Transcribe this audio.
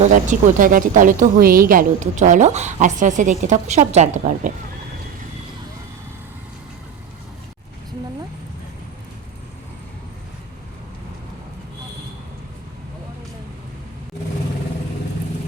যাচ্ছি, কোথায় যাচ্ছি, তাহলে তো হয়েই গেল। তো চলো আস্তে আস্তে দেখতে থাকো, সব জানতে পারবে। সুন্দর না?